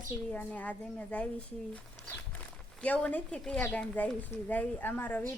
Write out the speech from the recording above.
છીએ અને આજે અમે જાવી છીએ. કેવું નથી કયા ગામ જાવી છીએ, જાવી અમારો.